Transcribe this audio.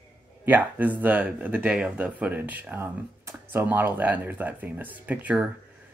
Yeah, this is the day of the footage. So model that, and there's that famous picture.